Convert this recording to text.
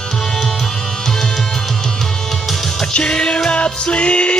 Cheer up, sleep.